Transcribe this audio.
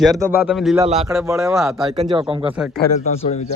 ઘેર તો બા તમે લીલા લાકડે બળે એવા હતા, એકન જેવા કામ કરતા કરે તમે છોડી.